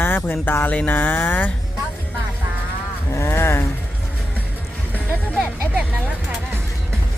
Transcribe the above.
เพลินตาเลยนะ 90 บาทจ้า อ่า แล้วถ้าแบบไอ้แบบนั้นราคาน่ะ